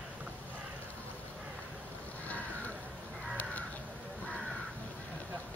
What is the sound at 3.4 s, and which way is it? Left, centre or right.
Crow, left.